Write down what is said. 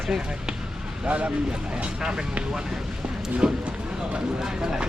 แล้วมันแบบไหนอ่ะ ถ้าเป็นล้วน เป็นล้วนเท่าไหร่